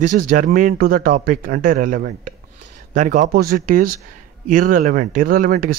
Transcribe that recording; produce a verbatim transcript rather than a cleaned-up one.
This is germane to the topic అంటే relevant. దానికి opposite is irrelevant. ఇర్రెలవెంట్కి.